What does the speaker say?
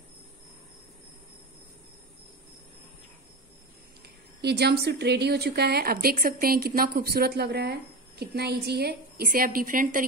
ये jump suit ready हो चुका है। आप देख सकते हैं कितना खूबसूरत लग रहा है, कितना इजी है। इसे आप डिफरेंट तरीके।